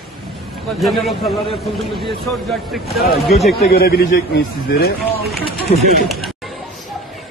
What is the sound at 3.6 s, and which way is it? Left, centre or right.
A man's voice, left.